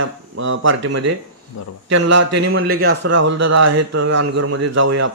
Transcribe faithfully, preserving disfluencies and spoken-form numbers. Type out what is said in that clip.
अ, पार्टीमध्ये. बरोबर. त्यांना त्यांनी म्हणले की असं राहुल दादा आहेत अनगरमध्ये, जाऊया.